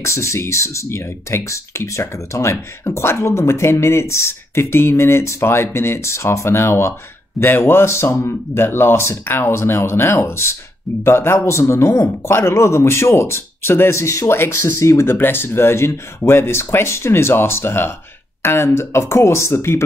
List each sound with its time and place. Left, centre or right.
0.0 s speech: left